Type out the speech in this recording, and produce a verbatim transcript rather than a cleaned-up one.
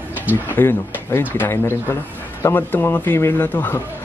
Ayun oh. Ayun, kinain na rin pala. Tamad tong mga female na to.